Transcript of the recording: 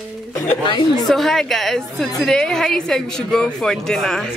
So hi guys, so today Heidi said we should go for dinner.